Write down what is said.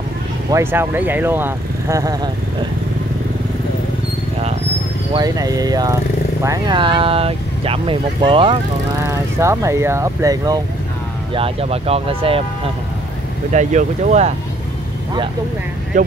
Quay xong để vậy luôn à. Dạ. Quay cái này thì khoảng chậm thì một bữa, còn sớm thì úp liền luôn. Dạ, cho bà con ta xem. Bên đây dưa của chú ha. Dạ. Chung nè. Chung.